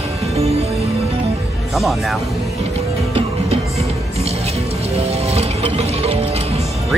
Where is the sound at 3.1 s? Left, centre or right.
Right.